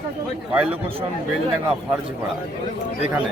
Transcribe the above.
By location Beldanga ফার্জিপাড়া এখানে।